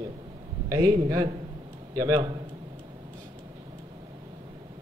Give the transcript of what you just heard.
哎，你看有没有？